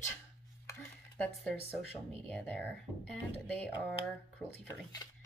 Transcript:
That's their social media there. And they are cruelty-free.